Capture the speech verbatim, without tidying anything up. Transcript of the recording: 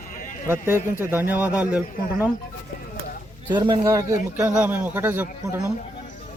ప్రత్యేకించి ధన్యవాదాలు తెలుపుకుంటున్నాం. చైర్మన్ గారికి ముఖ్యంగా మేము ఒకటే చెప్పుకుంటున్నాం.